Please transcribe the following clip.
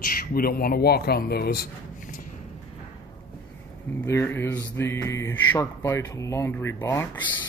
We don't want to walk on those. There is the SharkBite laundry box.